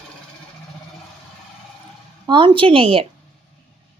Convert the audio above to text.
Anjaneyar.